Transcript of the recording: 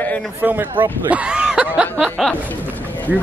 Get in and film it properly. You